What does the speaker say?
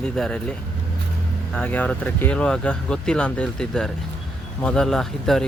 ಬಂದಿದ್ದಾರೆ ಇಲ್ಲಿ. ಹಾಗೆ ಅವರ ಹತ್ರ ಕೇಳುವಾಗ ಗೊತ್ತಿಲ್ಲ ಅಂತ ಹೇಳ್ತಿದ್ದಾರೆ. ಮೊದಲ ಇದ್ದವರಿಗೆ.